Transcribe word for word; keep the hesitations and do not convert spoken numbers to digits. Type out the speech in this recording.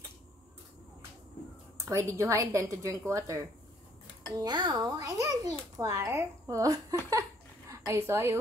Why did you hide then to drink water? No, I don't drink water. Oh. I saw you.